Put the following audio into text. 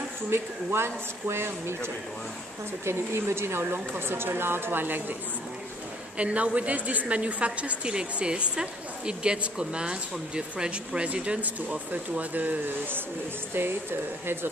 To make 1 square meter. So can you imagine how long for such a large one like this? And nowadays, this manufacture still exists. It gets commands from the French presidents to offer to other state heads of